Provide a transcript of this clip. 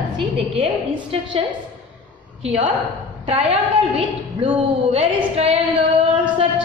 See, they gave instructions here. Triangle with blue. Where is triangle? Search.